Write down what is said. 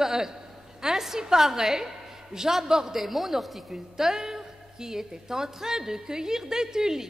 Ainsi paré, j'abordai mon horticulteur qui était en train de cueillir des tulipes.